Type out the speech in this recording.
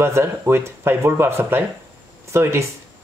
Buzzer with 5 volt power supply, so it is